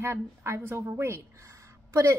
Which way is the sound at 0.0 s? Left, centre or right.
Right.